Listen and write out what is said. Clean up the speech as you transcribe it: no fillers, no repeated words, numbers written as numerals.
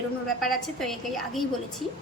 বেরোনোর ব্যাপার আছে, তো একে আগেই বলেছি।